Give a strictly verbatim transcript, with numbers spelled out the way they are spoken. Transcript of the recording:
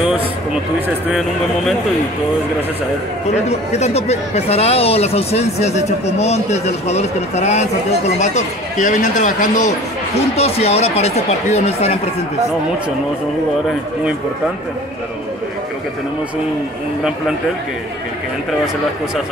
Como tú dices, estoy en un buen momento y todo es gracias a él. Por último, ¿qué tanto pesará o las ausencias de Chapo Montes, de los jugadores que no estarán, Santiago Colombatto, que ya venían trabajando juntos y ahora para este partido no estarán presentes? No mucho, no son jugadores muy importantes, pero creo que tenemos un, un gran plantel que, que el que entra va a hacer las cosas.